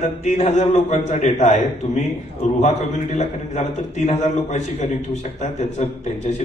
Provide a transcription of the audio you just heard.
3000 लोकांचा डेटा आहे. तुम्ही रुहा कम्युनिटीला कनेक्ट झाला तर 3000 लोकांशी कनेक्ट होऊ शकता, त्यांच्याशी.